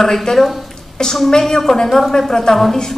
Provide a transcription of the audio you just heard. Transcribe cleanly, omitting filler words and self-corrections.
Reitero, es un medio con enorme protagonismo.